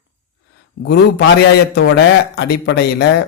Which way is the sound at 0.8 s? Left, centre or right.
Left.